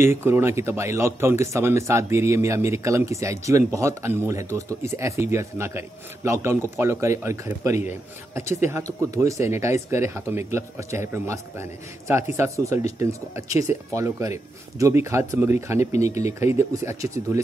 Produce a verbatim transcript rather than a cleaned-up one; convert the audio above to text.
ये कोरोना की तबाही लॉकडाउन के समय में साथ दे रही है मेरा मेरे कलम की स्याही। जीवन बहुत अनमोल है दोस्तों, इसे ऐसे ही व्यर्थ ना करें। लॉकडाउन को फॉलो करें और घर पर ही रहें। अच्छे से हाथों को धोए, सैनिटाइज करें, हाथों में ग्लव्स और चेहरे पर मास्क पहने। साथ ही साथ सोशल डिस्टेंस को अच्छे से फॉलो करें। जो भी खाद्य सामग्री खाने पीने के लिए खरीदे उसे अच्छे से धो ले।